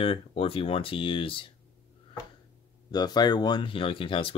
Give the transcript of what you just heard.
Or if you want to use the fire one, you know, you can kind of